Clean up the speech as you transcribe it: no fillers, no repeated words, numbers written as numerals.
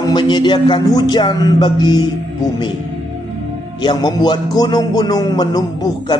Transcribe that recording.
Menyediakan hujan bagi bumi, yang membuat gunung-gunung menumbuhkan.